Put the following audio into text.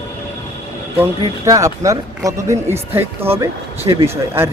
কংক্রিটটা আপনার কতদিন স্থায়িত্ব হবে সে বিষয়। আর